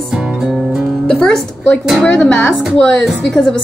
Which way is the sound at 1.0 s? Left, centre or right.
Centre.